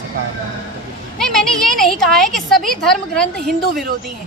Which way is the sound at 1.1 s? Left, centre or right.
Centre.